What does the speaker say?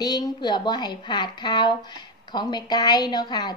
ดิ่งเพื่อบ่ให้พลาดข่าวของแม่ไก่เนาะค่ะ